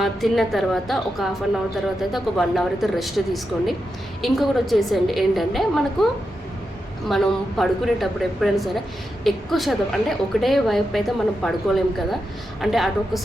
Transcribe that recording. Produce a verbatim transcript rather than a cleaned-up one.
తిన్న తర్వాత ఒక half an hour తర్వాత అయితే ఒక వన్ అవర్ అయితే రెస్ట్ తీసుకోండి. ఇంకొకటి వచ్చేసి ఏంటంటే మనకు మనం పడుకునేటప్పుడు ఎప్పుడైనా సరే ఎక్కువ శాతం అంటే ఒకటే వైపు అయితే మనం పడుకోలేము కదా. అంటే అటు ఒక.